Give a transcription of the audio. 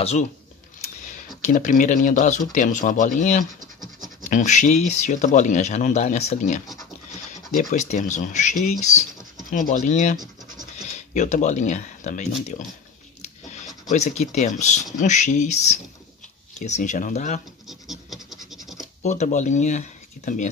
Azul. Aqui na primeira linha do azul temos uma bolinha, um X e outra bolinha, já não dá nessa linha. Depois temos um X, uma bolinha e outra bolinha, também não deu. Depois aqui temos um X, que assim já não dá. Outra bolinha, que também.